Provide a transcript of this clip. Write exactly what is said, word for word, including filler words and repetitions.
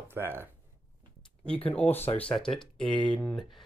There. You can also set it in.